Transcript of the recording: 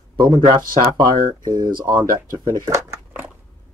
Bowman Draft Sapphire is on deck to finish it.